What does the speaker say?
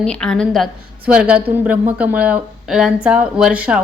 आनंदात स्वर्गातून ब्रह्मकमळांचा वर्षाव.